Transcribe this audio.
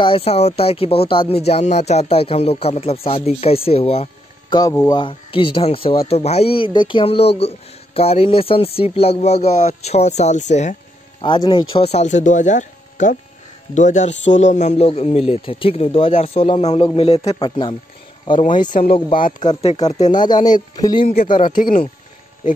ऐसा होता है कि बहुत आदमी जानना चाहता है कि हम लोग का मतलब शादी कैसे हुआ, कब हुआ, किस ढंग से हुआ। तो भाई देखिए, हम लोग का रिलेशनशिप लगभग 6 साल से है, आज नहीं 6 साल से। 2000 कब 2016 में हम लोग मिले थे, ठीक नहीं, 2016 में हम लोग मिले थे पटना में, और वहीं से हम लोग बात करते करते ना जाने एक फिल्म के तरह, ठीक न, एक।